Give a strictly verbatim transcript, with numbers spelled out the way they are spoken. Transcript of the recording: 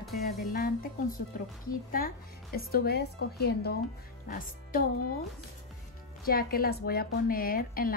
De adelante con su troquita. Estuve escogiendo las dos, ya que las voy a poner en la